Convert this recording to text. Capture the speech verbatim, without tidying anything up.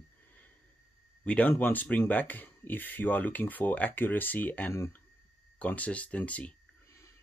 We don't want springback if you are looking for accuracy and consistency.